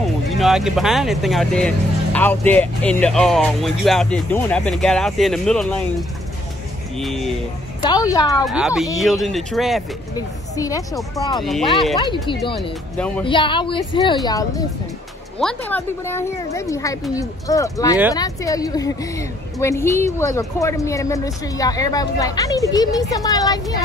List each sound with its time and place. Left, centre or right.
0.0 s speech: centre
7.8 s a woman's voice: centre
8.5 s speech: centre
10.1 s a woman's voice: centre
11.4 s speech: centre
12.0 s a woman's voice: centre
12.9 s speech: centre
13.2 s a woman's voice: centre